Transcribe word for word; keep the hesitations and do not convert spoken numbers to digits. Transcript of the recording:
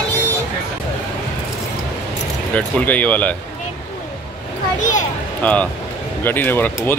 Deadpool का ये वाला है। खड़ी है। हाँ, गाड़ी ने वो रखो वो।